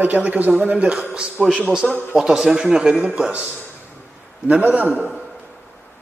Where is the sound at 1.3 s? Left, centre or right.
Centre.